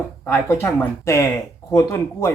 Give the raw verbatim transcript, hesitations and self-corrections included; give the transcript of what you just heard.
ตายก็ช่างมัน แต่โคนต้นกล้วย